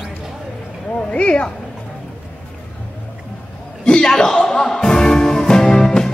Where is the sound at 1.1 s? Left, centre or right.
Left.